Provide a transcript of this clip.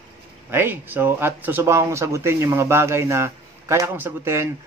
Okay? So, at susubukan kong sagutin yung mga bagay na kaya kong sagutin.